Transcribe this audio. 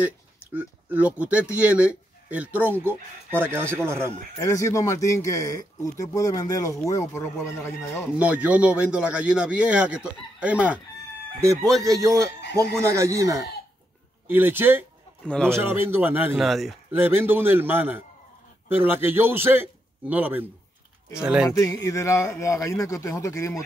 Lo que usted tiene, el tronco, para quedarse con la rama. Es decir, don Martín, que usted puede vender los huevos, pero no puede vender gallina de oro. No, yo no vendo la gallina vieja. Es más, después que yo pongo una gallina y le eché, no se la vendo a nadie. Le vendo a una hermana. Pero la que yo usé, no la vendo. Excelente. Don Martín, y de la gallina que nosotros queríamos.